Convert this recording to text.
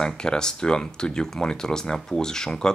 Keresztül tudjuk monitorozni a pulzusunkat.